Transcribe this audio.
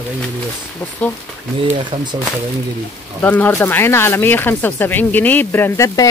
جنيه بس. بصوا 175 جنيه. ده النهارده معانا على 175 جنيه. براندات بقى.